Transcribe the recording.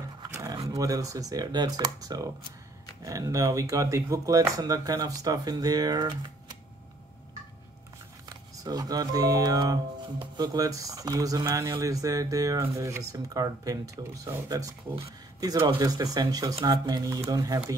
And what else is there? That's it. So, and we got the booklets and that kind of stuff in there. So got the booklets, the user manual is there, and there is a SIM card pin too. So that's cool. These are all just essentials, not many. You don't have the